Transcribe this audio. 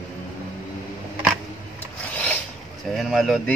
So ayan mga lodi.